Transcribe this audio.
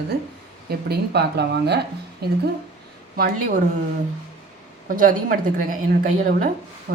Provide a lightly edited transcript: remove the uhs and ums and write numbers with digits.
எப்படின்னு பார்க்கலாம் வாங்க. இதுக்கு மல்லி ஒரு கொஞ்சம் அதிகமாக எடுத்துக்கிறேங்க. என்னோடய கையளவில்.